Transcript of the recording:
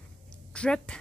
Drip.